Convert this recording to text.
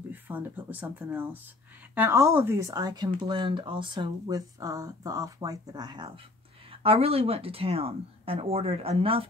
It'd be fun to put with something else. And all of these I can blend also with the off-white that I have. I really went to town and ordered enough.